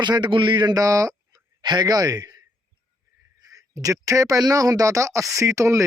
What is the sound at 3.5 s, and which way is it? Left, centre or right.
A man's voice, right.